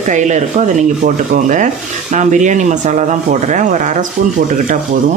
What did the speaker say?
கையில் இருக்கோ அதை நீங்கள் போட்டுக்கோங்க. நான் பிரியாணி மசாலா தான் போடுறேன். ஒரு அரை ஸ்பூன் போட்டுக்கிட்டால் போதும்.